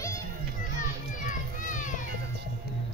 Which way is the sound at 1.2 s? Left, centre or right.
Left.